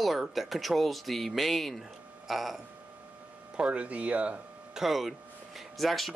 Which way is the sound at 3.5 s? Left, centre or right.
Right.